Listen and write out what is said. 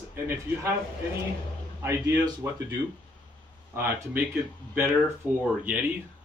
And if you have any ideas what to do to make it better for Yeti,